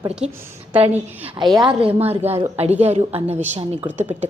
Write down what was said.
తనని ఏఆర్ రెహమాన్ గారు అడిగారు అన్న విషయాన్ని గుర్తుపెట్టు.